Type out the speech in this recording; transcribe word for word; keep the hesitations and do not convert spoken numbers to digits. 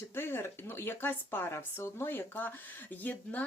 Тигр, ну, якась пара все одно, яка єднає.